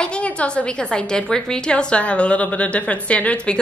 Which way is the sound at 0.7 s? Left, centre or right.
Centre.